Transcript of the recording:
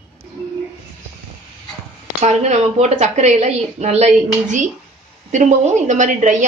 பாருங்க, நம்ம போட்ட சர்க்கரையெல்லாம் நல்லா இஞ்சி திரும்பவும் இந்த மாதிரி ட்ரை.